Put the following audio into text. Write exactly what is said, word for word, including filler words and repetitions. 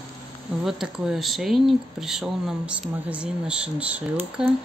Вот такой ошейник пришел нам с магазина «Шиншилка».